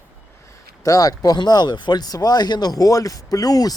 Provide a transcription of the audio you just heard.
Так, погнали. Volkswagen Golf Plus.